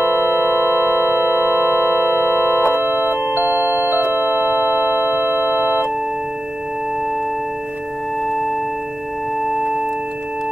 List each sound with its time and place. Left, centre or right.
0.0 s a sound: left
3.3 s music: right
4.3 s tubular bells: right
5.3 s organ: left